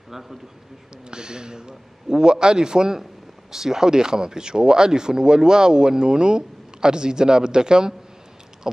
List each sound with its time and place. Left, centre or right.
0.1 s speech: centre
1.1 s speech: right